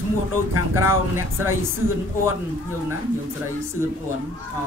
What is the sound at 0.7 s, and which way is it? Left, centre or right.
Speech, centre.